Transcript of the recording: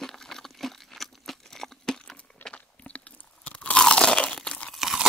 (no speech)